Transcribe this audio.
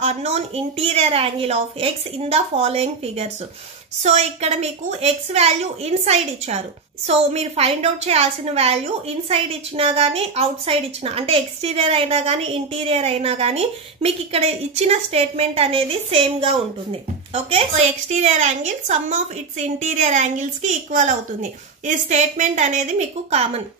Unknown interior angle of X in the following figures. So ఇక్కడ మీకు X value inside ఇచ్చారు. So మీరు find out చేయాల్సిన value inside ఇచ్చినా కానీ అవుట్ సైడ్ ఇచ్చినా, అంటే ఎక్స్టీరియర్ అయినా కానీ ఇంటీరియర్ అయినా కానీ మీకు ఇక్కడ ఇచ్చిన స్టేట్మెంట్ అనేది సేమ్గా ఉంటుంది. Okay, so exterior angle sum of its interior angles కి ఈక్వల్ అవుతుంది. ఈ స్టేట్మెంట్ అనేది మీకు కామన్.